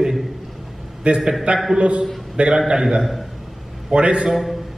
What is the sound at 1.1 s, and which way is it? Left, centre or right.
Speech, right.